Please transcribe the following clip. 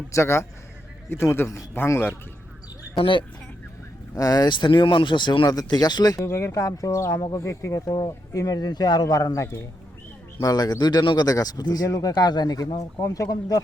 জায়গা ইতিমধ্যে ভাঙলো আর কি। মানে স্থানীয় মানুষ আছে, ওনাদের থেকে আসলে ব্যাগের কাম তো আমাকে ব্যক্তিগত ইমার্জেন্সি আরো বাড়ান নাকি। ভালো লাগে। দুইটা নৌকাতে কাজ করতে। দুইটা লোকের কাজ হয় নাকি, কমসে কম 10।